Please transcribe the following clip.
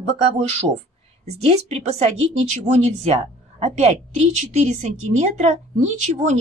Боковой шов. Здесь припосадить ничего нельзя. Опять 3-4 сантиметра, ничего не